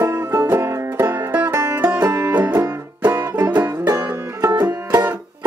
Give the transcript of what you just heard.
(no speech)